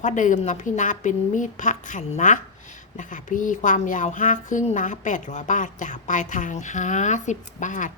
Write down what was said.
พ่อเดิมนะพี่นะเป็นมีดพระขันนะ นะคะ พี่ความยาว5ครึ่งนะ800 บาทจากปลายทาง50 บาท